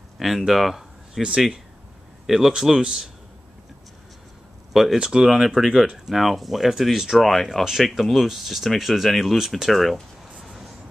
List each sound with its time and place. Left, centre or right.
0.2 s speech: centre
1.2 s speech: centre
4.9 s speech: centre